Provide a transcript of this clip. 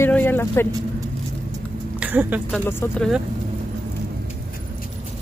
Quiero ir a la feria. Hasta nosotros, ¿ya?